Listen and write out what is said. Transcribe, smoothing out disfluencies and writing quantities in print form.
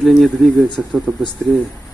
Медленнее двигается, кто-то быстрее.